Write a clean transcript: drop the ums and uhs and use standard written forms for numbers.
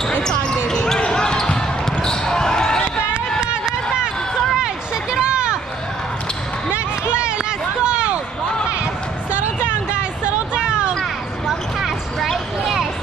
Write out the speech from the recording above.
It's on, baby. Right back, right back, right back. It's all right. Shake it off. Next play. Let's go. Settle down, guys. Settle down. One pass right here.